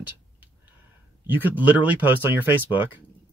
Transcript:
You could literally post on your Facebook.